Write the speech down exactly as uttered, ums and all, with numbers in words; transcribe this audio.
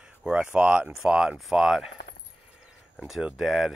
Where I fought and fought and fought until Dad